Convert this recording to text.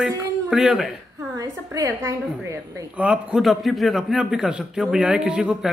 एक प्रेयर है। हाँ, it's a prayer, kind of prayer like. आप खुद अपनी प्रेयर अपने आप भी कर सकते हो, बजाय किसी को।